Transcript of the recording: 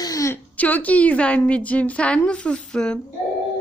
Çok iyiyiz anneciğim. Sen nasılsın?